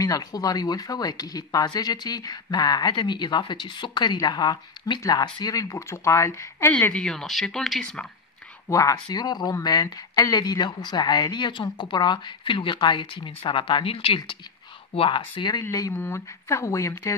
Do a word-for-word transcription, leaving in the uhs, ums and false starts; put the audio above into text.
من الخضر والفواكه الطازجة مع عدم إضافة السكر لها، مثل عصير البرتقال الذي ينشط الجسم، وعصير الرمان الذي له فعالية كبرى في الوقاية من سرطان الجلد، وعصير الليمون فهو يمتاز.